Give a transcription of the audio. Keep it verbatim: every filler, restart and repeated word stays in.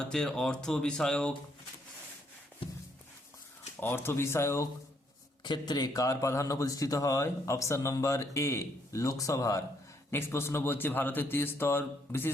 ভারতের অর্থ বিষয়ক অর্থ বিষয়ক ক্ষেত্রে কার প্রাধান্য প্রতিষ্ঠিত হয়? Option number A, লোকসভার। নেক্সট প্রশ্ন বলছে, ভারতের ত্রিস্তর বিশিষ্ট।